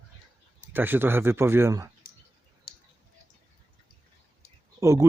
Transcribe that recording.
Tak się trochę wypowiem.